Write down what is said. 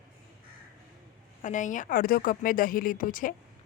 અને અહીંયા અડધો કપ મેં દહીં લીધું છે.